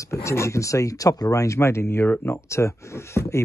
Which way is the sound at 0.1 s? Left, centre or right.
Left.